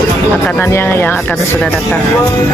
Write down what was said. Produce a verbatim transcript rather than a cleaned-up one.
Makanannya yang akan sudah datang.